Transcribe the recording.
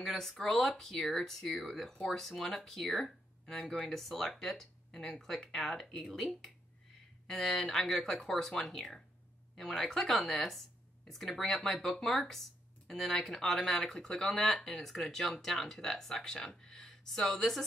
I'm going to scroll up here to the horse one up here, and I'm going to select it and then click add a link. And then I'm going to click horse one here. And when I click on this, it's going to bring up my bookmarks, and then I can automatically click on that and it's going to jump down to that section. So this is